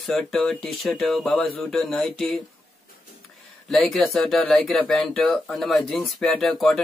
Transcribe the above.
Shirt, T-shirt, Baba suit, nighty, Lycra shirt, Lycra pant, அந்த மாதிரி jeans pant, cotton.